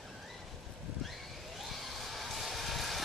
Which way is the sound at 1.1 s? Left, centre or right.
Centre.